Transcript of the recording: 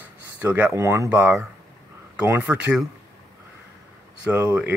Still got one bar. Going for two. So